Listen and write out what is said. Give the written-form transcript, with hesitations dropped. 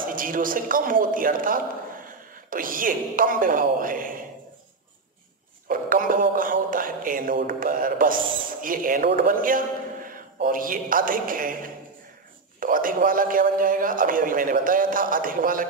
Zero से कम होती है, अर्थात तो ये कम विभव है। और कम विभव कहाँ होता है? एनोड पर। बस ये एनोड बन गया और ये अधिक है, तो अधिक वाला क्या बन जाएगा? अभी अभी मैंने बताया था अधिक वाला।